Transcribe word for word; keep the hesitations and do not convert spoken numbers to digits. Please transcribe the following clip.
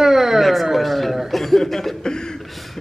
Next question.